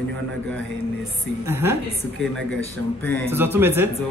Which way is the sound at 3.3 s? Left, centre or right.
Centre.